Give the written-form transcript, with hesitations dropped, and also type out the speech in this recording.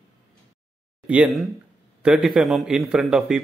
N 35 mm in front of the